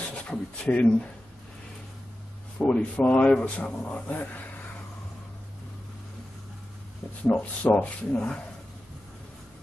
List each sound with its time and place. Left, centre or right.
0.1 s speech: centre
2.6 s speech: left
7.2 s speech: left